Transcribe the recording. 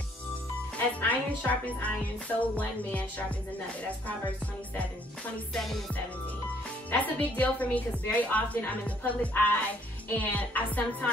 As iron sharpens iron, so one man sharpens another. That's Proverbs 27, 27 and 17. That's a big deal for me because very often I'm in the public eye and I sometimes